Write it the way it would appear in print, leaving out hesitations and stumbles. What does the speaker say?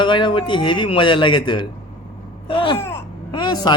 গয়না পরতে হেভি মজা লাগে তোর। হ্যাঁ।